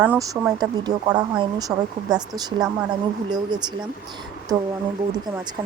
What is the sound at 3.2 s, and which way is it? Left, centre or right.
Speech, centre.